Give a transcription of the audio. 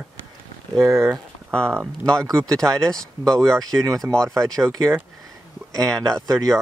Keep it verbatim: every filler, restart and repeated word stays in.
They're um, not grouped the tightest, but we are shooting with a modified choke here and at thirty yards.